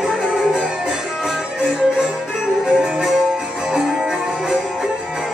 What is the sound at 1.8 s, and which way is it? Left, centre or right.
Music, centre.